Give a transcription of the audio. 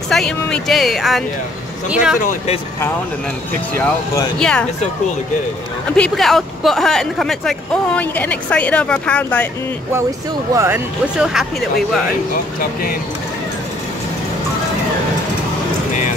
Exciting when we do, and yeah. Sometimes it only pays a pound and then kicks you out, but yeah, it's so cool to get it. You know? And people get all butthurt in the comments like, oh, you're getting excited over a pound. Like, well, we still won. We're still happy that we won. Oh, tough game. Man.